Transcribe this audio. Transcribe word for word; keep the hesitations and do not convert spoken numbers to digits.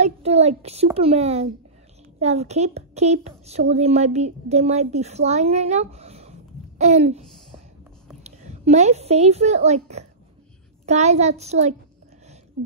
Like they're like Superman. They have a cape, cape, so they might be they might be flying right now. And my favorite like guy that's like.